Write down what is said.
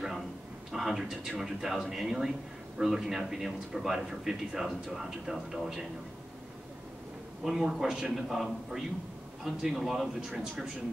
Around 100 to 200,000 annually. We're looking at being able to provide it for $50,000 to $100,000 annually. One more question. Are you punting a lot of the transcription